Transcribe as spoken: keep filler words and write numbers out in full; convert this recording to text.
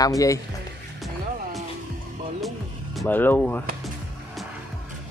Ông gì? Đó là blue. Blue hả?